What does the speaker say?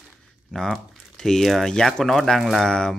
Đó, thì giá của nó đang là.